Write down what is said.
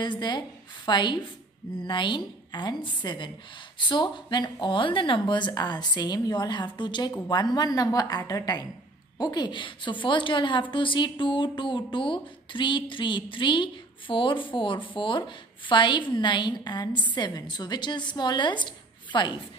Is there? 5, 9 and 7. So when all the numbers are same, you all have to check one one number at a time. Okay, so first you all have to see 2, 2, 2, 3, 3, 3, 4, 4, 4, 5, 9 and 7. So which is smallest? 5.